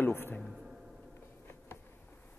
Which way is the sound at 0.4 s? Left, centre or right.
Centre.